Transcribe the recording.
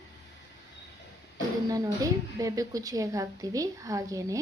ಇದನ್ನು ನೋಡಿ, ಬೇಬಿ ಕುಚ್ಚು ಹೇಗೆ ಹಾಕ್ತೀವಿ ಹಾಗೇನೆ.